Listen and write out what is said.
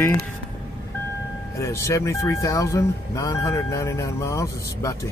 It has 73,999 miles. It's about to